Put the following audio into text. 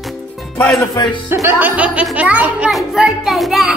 Pie in the face. No, it's not my birthday, Dad.